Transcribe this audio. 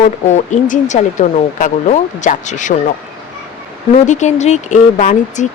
ও engine চালিত নৌকাগুলো যাত্রী শূন্য। নদীকেন্দ্রিক এ বাণিজ্যিক।